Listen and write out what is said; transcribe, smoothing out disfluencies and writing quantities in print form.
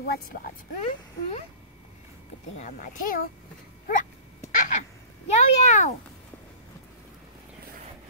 Wet spots. Good thing I have my tail. Ah! Yo-yo!